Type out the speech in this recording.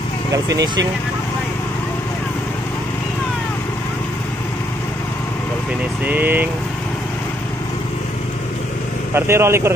Tinggal finishing. Tinggal finishing. Berarti 22.